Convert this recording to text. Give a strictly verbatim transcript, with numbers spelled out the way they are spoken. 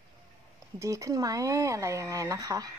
ดีขึ้นไหมอะไรยังไงนะคะ